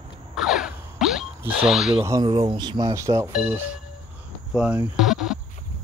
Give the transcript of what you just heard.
Just trying to get 100 of them smashed out for this thing.